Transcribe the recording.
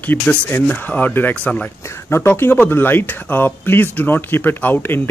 Keep this in direct sunlight. Now talking about the light, please do not keep it out in